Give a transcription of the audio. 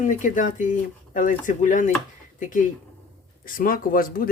Не кидати її, але цибуляний такий смак у вас буде.